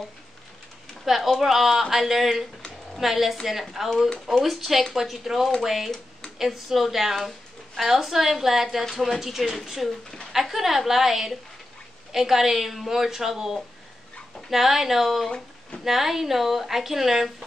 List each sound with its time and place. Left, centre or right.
1.0 s a woman's voice: centre
15.2 s a sound: centre
15.8 s a woman's voice: centre